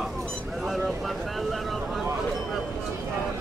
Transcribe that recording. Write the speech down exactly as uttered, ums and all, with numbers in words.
Bella roba, bella roba.